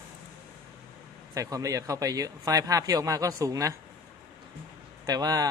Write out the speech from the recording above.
ใส่ความละเอียดเข้าไปเยอะ ไฟล์ภาพที่ออกมาก็สูงนะ แต่ว่า